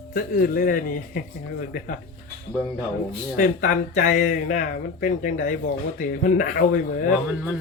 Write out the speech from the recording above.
สะอื้นเลยได้นี่ เบิ่งเด้อ เบิ่งเฒ่าเมีย ตื้นตันใจนะ มันเป็นจังใดบอกบ่ถืก มันหนาวไปหมด ว่ามัน